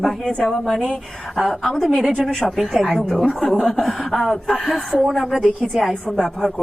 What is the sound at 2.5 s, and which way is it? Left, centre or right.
Speech, centre.